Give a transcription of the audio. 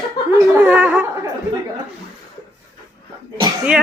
Yeah.